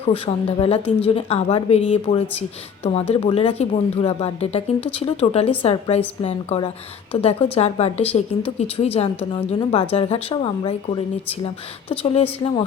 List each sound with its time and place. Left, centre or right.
0.0 s a woman's voice: left